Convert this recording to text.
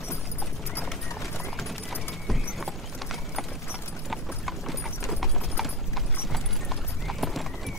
(no speech)